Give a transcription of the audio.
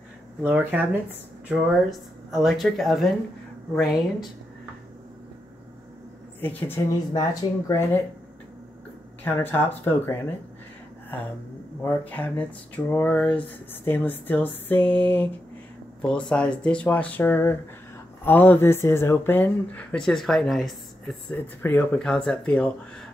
Lower cabinets, drawers, electric oven, range. It continues matching granite countertops, faux granite. More cabinets, drawers, stainless steel sink, full-size dishwasher. All of this is open, which is quite nice. It's a pretty open concept feel.